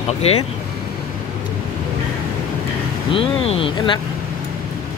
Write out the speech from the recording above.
Oke. Enak.